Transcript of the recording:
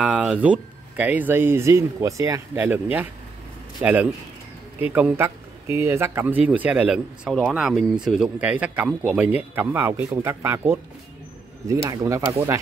Rút cái dây zin của xe để lửng nhá, để lửng cái công tắc, cái rắc cắm zin của xe để lửng. Sau đó là mình sử dụng cái rắc cắm của mình ấy, cắm vào cái công tắc pha cốt, giữ lại công tắc pha cốt này.